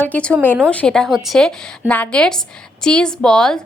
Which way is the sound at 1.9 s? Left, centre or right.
Left.